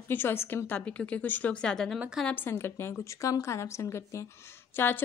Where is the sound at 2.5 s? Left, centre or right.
Left.